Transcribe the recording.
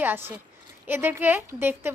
আসে। এদেরকে দেখতে।